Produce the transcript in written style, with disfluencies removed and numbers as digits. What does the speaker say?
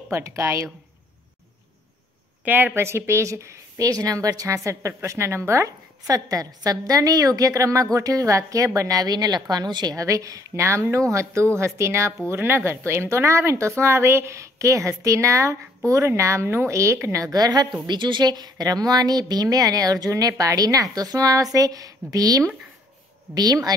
પટકાયો. ત્યાર પછી page number 66 પર પ્રશ્ન નંબર 17, શબ્દને યોગ્ય ક્રમમાં ગોઠવી વાક્ય બનાવીને લખવાનું છે. હવે નામનું હતું હસ્તિનાપુર નગર, તો એમ તો ના આવે ને, તો શું આવે કે હસ્તિનાપુર નામનું એક નગર હતું. બીજું છે રમવાની ભીમે અને અર્જુનને પાડી ના, તો શું આવશે? ભીમ.